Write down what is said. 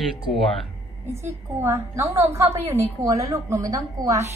กลัว ไม่ใช่กลัว น้องนมเข้าไปอยู่ในครัวแล้วลูกหนูไม่ต้องกลัว